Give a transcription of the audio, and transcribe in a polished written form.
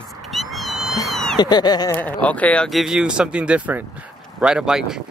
Okay, I'll give you something different. Ride a bike.